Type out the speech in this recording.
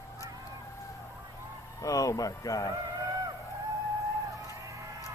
Oh my God.